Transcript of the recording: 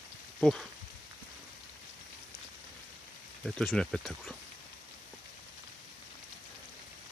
Uf. Esto es un espectáculo.